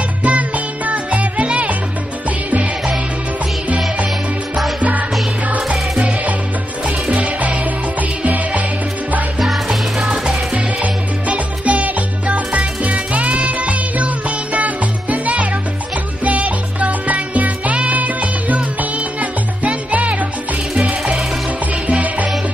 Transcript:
Camino de Belén. Si me ven, voy camino de Belén. Si me ven, voy camino de Belén. El lucerito mañanero ilumina mi sendero. El lucerito mañanero ilumina mi sendero. Si me ven, si me ven.